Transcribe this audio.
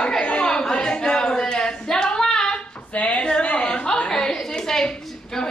Okay, come on. I think that works. That don't rhyme. Sad, sad. Okay. She say, go ahead.